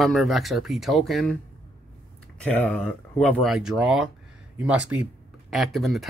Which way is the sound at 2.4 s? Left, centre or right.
Centre.